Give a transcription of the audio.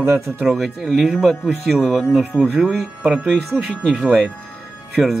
Солдата трогать, лишь бы отпустил его, но служивый про то и слышать не желает. Черт.